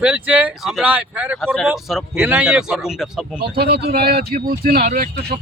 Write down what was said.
ফেলছে, আমরা এফআইআর করব, এনআইএ করব। তথাগত রায় আজকে বলছেন আরো একটা।